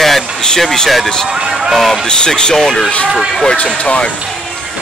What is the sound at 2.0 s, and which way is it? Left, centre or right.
Speech, left.